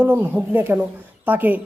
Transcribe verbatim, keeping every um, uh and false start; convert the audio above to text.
হোক না কেন তাকে।